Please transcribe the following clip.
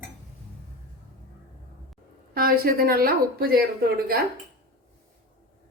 ആവശ്യത്തിനുള്ള ഉപ്പ് ചേർത്ത് കൊടുക്കുക.